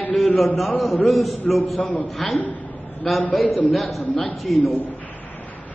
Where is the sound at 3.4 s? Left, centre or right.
Left.